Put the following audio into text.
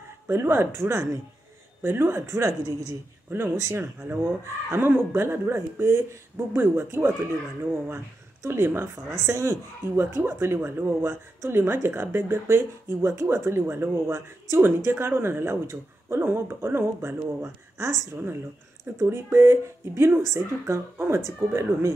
Pẹ̀lú àdúrà ni, pẹ̀lú àdúrà gidigidi, Ọlọ́run ó sì ràn wá lọ́wọ́. Àmọ́ mo gbà ládùrá yìí pé gbogbo ìwàkíwà tó lè wà lọ́wọ́ wa, tó lè máa fà wá sẹ́yìn, ìwàkíwà tó lè wà lọ́wọ́ wa, tó lè má jẹ́ ká bẹ́gbẹ́ pé, ìwàkíwà tó lè wà lọ́wọ́ wa tí ò ní jẹ́ ká rọ́nà lọ láwùjọ, Ọlọ́run ó gbà lọ́wọ́ wa, á sì rọ́nà lọ. Nítorí pé ìbínú ìṣẹ́jú kan, ọmọ tí kò bẹ́ẹ̀ lòmíì.